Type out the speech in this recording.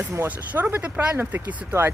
Зможеш. Що робити правильно в такій ситуації?